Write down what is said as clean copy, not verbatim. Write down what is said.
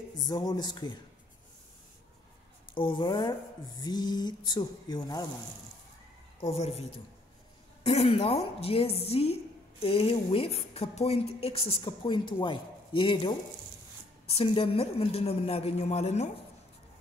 The whole square over V2 ይሆናል ማለት ነው። Over V2። አሁን የዚህ ይሄ wave ከ point X እስከ point Y የሄደው ስንደምር ምንድን ነው የምናገኘው ማለት ነው?